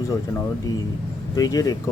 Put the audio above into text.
ဆိုကျွန်တော်တို့ဒီသွေးကြေးတွေ။